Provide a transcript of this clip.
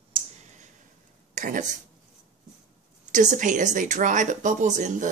Kind of dissipate as they dry, but bubbles in